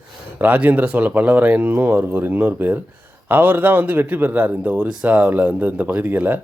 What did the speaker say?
ராஜேந்திர சோழ பல்லவரையன்னு அவருக்கு ஒரு இன்னொரு பேர். அவர் தான் வந்து வெற்றி பெறுறார் இந்த ஒரிசாவில் வந்து இந்த பகுதிகளை.